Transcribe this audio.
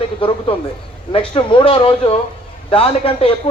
మీకు దొరుకుతుంది. నెక్స్ట్ మూడో రోజు దానికంటే ఎక్కువ.